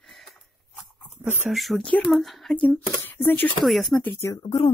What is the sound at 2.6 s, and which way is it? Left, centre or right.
Speech, left.